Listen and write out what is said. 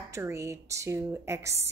Trajectory to exceed.